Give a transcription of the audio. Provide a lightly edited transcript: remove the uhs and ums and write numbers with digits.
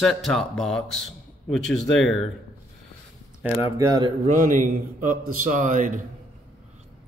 Set-top box, which is there, and I've got it running up the side.